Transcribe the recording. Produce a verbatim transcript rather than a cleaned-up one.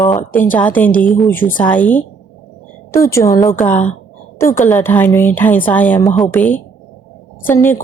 သင်ကြားသင့်သည်ဟုယူဆ၏။သူ့ကျွန်လုပ်ကာသူ့ကုလားထိုင်တွင်ထိုင်စားရန်မဟုတ်ပေ။စနစ်။